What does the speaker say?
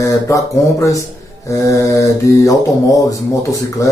Para compras de automóveis, motocicletas.